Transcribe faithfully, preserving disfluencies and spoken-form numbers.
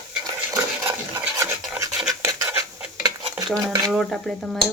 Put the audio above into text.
ચણાનો લોટ આપણે તમારે.